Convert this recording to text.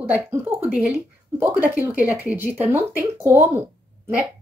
Um pouco dele, um pouco daquilo que ele acredita, não tem como, né?